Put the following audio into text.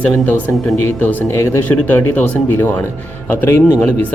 7,000, 28,000, ഏകദേശം ഒരു 30,000 ബിലോ ആണ്. അത്രയും നിങ്ങൾ വിസ.